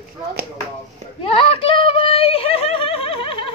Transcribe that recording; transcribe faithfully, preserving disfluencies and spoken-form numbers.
Yak, laway!